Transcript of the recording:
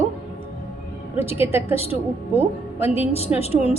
ರುಚಿಗೆ ತಕ್ಕಷ್ಟು ಉಪ್ಪು, 1 ಇಂಚ್ನಷ್ಟು.